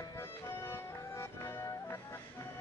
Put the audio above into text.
(no speech)